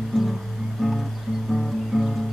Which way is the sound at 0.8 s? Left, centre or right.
Centre.